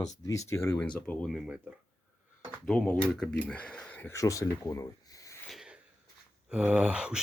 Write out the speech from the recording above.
Нас 200 гривень за погонний метр до малої кабіни, якщо силіконовий.